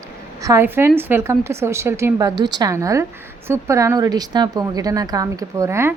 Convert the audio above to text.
Hi friends, welcome to social team Badhu channel. சூப்பரான ஒரு dish தான் இப்போ உங்ககிட்ட நான் காமிக்க போகிறேன்.